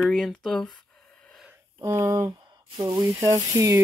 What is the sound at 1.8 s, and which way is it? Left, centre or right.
Speech, right.